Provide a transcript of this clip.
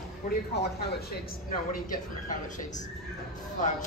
What do you call a cow that shakes? No, what do you get from a cow that shakes? Loud.